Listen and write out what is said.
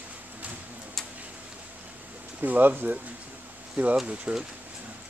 He loves it. He loves the trip.